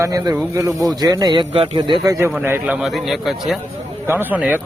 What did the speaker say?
આની અંદર ઉગેલું બહુ છે ને, એક ગાંઠિયો દેખાય છે મને એટલામાંથી ને એક જ છે. 301.